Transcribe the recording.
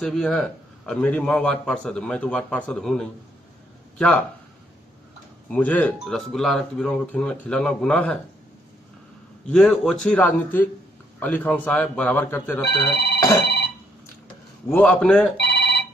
भी हैं और मेरी माँ वार्ड पार्षद, मैं तो वार्ड पार्षद हूँ नहीं। क्या मुझे रसगुल्ला रक्तवीरों को खिलाना गुनाह है? ये ओछी राजनीति अली खान साहब बराबर करते रहते हैं। वो अपने।